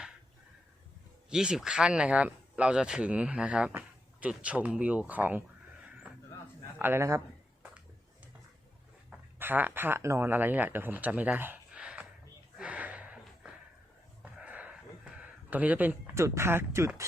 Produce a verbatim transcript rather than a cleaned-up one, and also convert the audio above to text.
ยี่สิบ ขั้นนะครับ เราจะถึงนะครับ จุดชมวิวของ อะไรนะครับ พระพระนอนอะไรนี่แหละเดี๋ยวผมจำไม่ได้ ตรงนี้จะเป็นจุดพักจุด